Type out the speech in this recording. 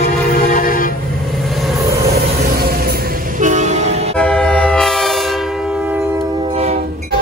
(no speech)